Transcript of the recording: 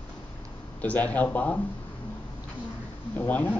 Does that help Bob? And why not?